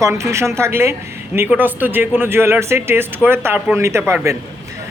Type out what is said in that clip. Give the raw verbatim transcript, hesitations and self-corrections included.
Confusion থাকলে নিকটস্থ যে কোনো জুয়েলার্সে টেস্ট করে তারপর নিতে পারবেন।